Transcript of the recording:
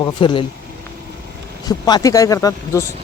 बघा फिरलेली. ही पाती काय करतात, जो.